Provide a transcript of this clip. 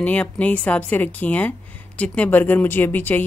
मैंने अपने हिसाब से रखी हैं, जितने बर्गर मुझे अभी चाहिए।